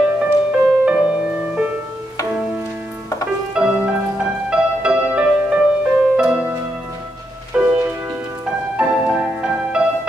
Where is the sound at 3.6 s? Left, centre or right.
Centre.